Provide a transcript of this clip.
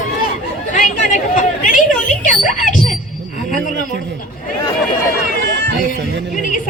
ನಾ ಹಿಂಗ ಅನ್ನಕಪ್ಪ. Ready, rolling, camera, action. ಹಂಗಂದ್ರೆ ನಾ ಮಾಡುದಿಲ್ಲ. ಇವನಿಗೆ.